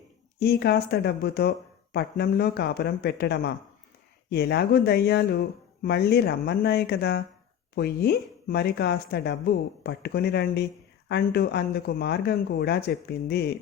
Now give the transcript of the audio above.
ఈ కాస్త డబ్బుతో పట్నంలో కాపురం పెట్టడమా? ఎలాగూ దయ్యాలు మళ్ళీ రమ్మన్నాయి కదా, పొయ్యి మరి కాస్త డబ్బు పట్టుకొని రండి అంటూ అందుకు మార్గం కూడా చెప్పింది.